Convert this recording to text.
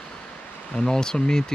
And also meeting.